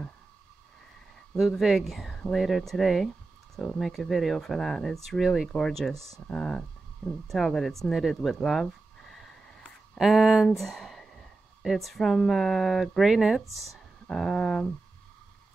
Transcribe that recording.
Ludwig later today, so we'll make a video for that. It's really gorgeous. You can tell that it's knitted with love. And it's from Grey Knits.